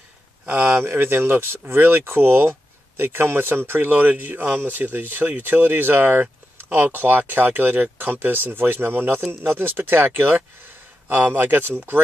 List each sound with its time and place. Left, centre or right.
0.8 s speech: right
3.9 s speech: right